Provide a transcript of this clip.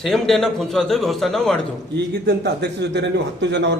Same ಡೇನ ಕುಂಸೋದು ವ್ಯವಸ್ಥೆ ನಾವು ಮಾಡಿದ್ವು. ಈಗಿದ್ದಂಥ ಅಧ್ಯಕ್ಷರ ಜೊತೆ ನೀವು 10 ಜನ ಅವ್ರ.